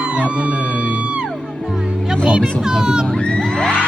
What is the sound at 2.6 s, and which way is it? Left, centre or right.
Speech, centre.